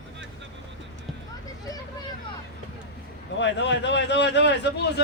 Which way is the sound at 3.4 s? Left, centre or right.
Left.